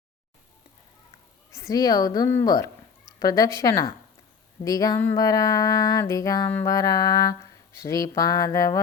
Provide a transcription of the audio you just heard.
Shri औदुंबर प्रदक्षिणा. दिगंबरा दिगंबरा श्रीपाद.